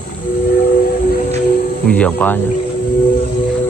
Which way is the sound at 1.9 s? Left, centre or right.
Centre.